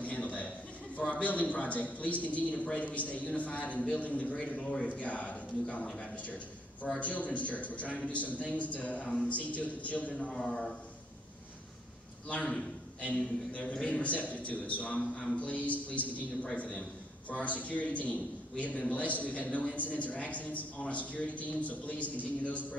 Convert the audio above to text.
Handle that. For our building project, please continue to pray that we stay unified in building the greater glory of God at New Colony Baptist Church. For our children's church, we're trying to do some things to see to it that children are learning and they're being receptive to it. So I'm pleased. Please continue to pray for them. For our security team, we have been blessed. We've had no incidents or accidents on our security team, so please continue those prayers.